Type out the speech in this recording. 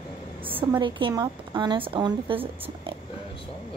Somebody came up on his own to visit tonight. I saw.